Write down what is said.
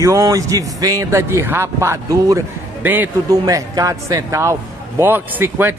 Milhões de venda de rapadura dentro do Mercado Central, box 50.